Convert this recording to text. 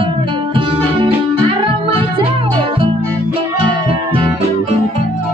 Aroma.